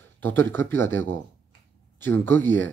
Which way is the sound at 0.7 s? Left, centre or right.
Centre.